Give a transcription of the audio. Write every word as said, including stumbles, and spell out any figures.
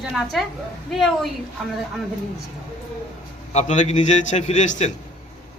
জন আছে, দিয়ে ওই আমাদের আমাদের নিয়েছিল। আপনারা কি নিজের ইচ্ছায় ফিরে এসেছেন?